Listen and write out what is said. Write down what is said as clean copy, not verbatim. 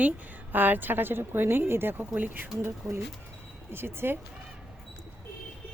আর ছাটাছাটা করে নেই। এই দেখো কলি, কি সুন্দর কলি এসেছে।